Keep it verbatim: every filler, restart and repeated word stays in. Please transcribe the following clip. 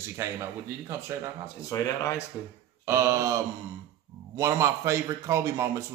He came out. Did he come straight out of high school? Straight out of high school. Um, one of my favorite Kobe moments.